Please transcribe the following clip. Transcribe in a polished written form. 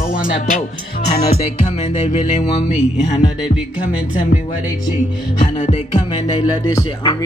On that boat. I know they coming, they really want me. I know they be coming, tell me why they cheat. I know they coming, they love this shit on.